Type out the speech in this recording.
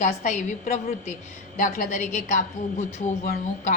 થાય એવી પ્રવૃત્તિ, દાખલા તરીકે કાપવું, ગૂંથવું, વણવું.